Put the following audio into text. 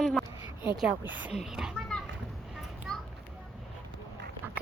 얘기하고 있습니다.